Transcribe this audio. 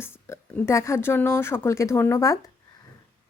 দেখার জন্য সকলকে ধন্যবাদ।